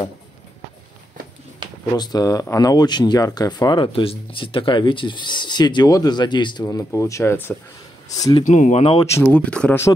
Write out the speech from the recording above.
Просто она очень яркая фара, то есть такая, видите, все диоды задействованы, получается. Ну, она очень лупит хорошо.